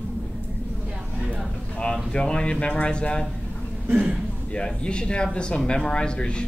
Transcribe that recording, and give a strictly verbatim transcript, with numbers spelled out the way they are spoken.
Yeah. Um, do I want you to memorize that? Yeah, you should have this one memorized, or you should